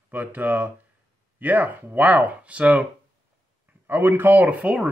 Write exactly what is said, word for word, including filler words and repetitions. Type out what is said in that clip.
But uh, yeah, wow. So I wouldn't call it a full review.